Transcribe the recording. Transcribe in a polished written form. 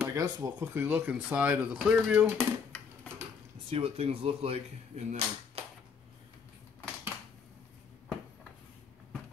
I guess we'll quickly look inside of the Clearview and see what things look like in there.